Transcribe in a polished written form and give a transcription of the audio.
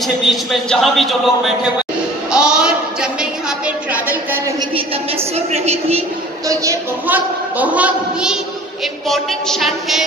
बीच में जहां भी जो लोग बैठे हुए। और जब मैं यहाँ पे ट्रैवल कर रही थी तब मैं सुन रही थी, तो ये बहुत बहुत ही इम्पोर्टेंट क्षण है।